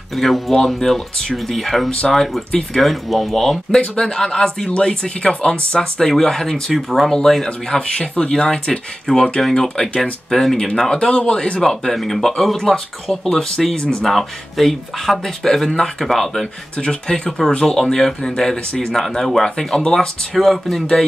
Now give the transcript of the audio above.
I'm going to go 1-0 to the home side with FIFA going 1-1. Next up then, and as the later kickoff on Saturday, we are heading to Brammall Lane as we have Sheffield United who are going up against Birmingham. Now, I don't know what it is about Birmingham, but over the last couple of seasons now, they've had this bit of a knack about them to just pick up a result on the opening day of the season out of nowhere. I think on the last two opening day